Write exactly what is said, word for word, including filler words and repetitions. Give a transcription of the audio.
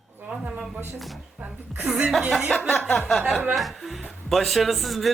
O zaman hemen başa sar. Ben bir kızayım geleyim. Hemen. Başarısız bir